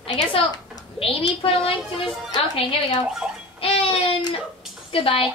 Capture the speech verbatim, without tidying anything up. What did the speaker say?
I guess I'll maybe put a link to his... Okay, here we go. And goodbye.